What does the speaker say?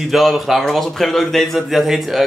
Die het wel hebben gedaan. Maar er was op een gegeven moment ook dat heet.